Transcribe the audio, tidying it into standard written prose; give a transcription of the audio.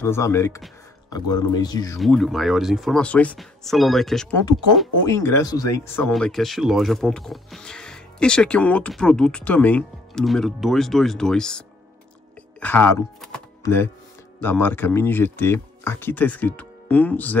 Transamérica, agora no mês de julho. Maiores informações, salãodiecast.com ou ingressos em salãodiecastloja.com. Este aqui é um outro produto também, número 222, raro, né, da marca Mini GT. Aqui está escrito 100.